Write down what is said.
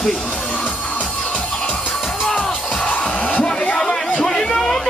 Trying to go back 29.